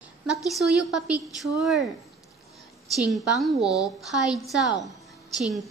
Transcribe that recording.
Makisuyo pa picture. 请帮我拍照。请。